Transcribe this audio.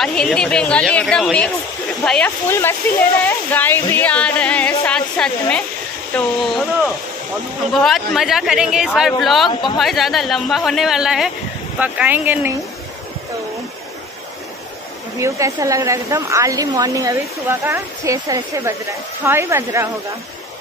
और हिंदी बंगाली एकदम मिक्स। भैया फुल मस्ती ले रहे हैं, गाय भी आ रहे हैं साथ साथ में, तो बहुत मज़ा करेंगे इस बार। ब्लॉग बहुत ज़्यादा लंबा होने वाला है, पकाएंगे नहीं। तो व्यू कैसा लग रहा है? एकदम अर्ली मॉर्निंग, अभी सुबह का 6 साढ़े 6 बज रहा है, 6 ही बज रहा होगा।